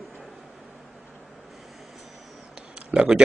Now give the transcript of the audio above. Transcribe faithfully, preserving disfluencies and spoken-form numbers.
แล้วก็จะ